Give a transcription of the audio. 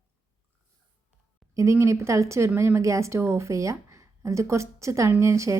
ഇതിങ്ങനെ ഇപ്പോൾ തിളച്ച് വരുമ്പോൾ നമ്മൾ gas stove off ചെയ്യുക. എന്നിട്ട് കുറച്ച് തണിഞ്ഞതിന് ശേഷം.